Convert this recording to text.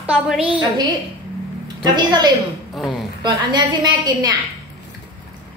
สตรอเบอรี่ กะทิ กะทิสลิม อืม ส่วนอันเนี้ยที่แม่กินเนี่ย